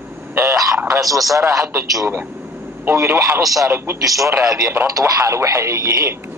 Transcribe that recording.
Ra-iisul wasaaraha hadda jooga uu yidhi waxaan u saaray guddi soo raadiya bal horta waxaana waxa ay yihiin.